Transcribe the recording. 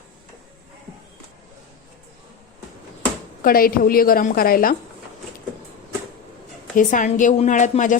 कढई ठेवली आहे गरम करायला. हे सांडगे उन्हाळ्यात माझ्या.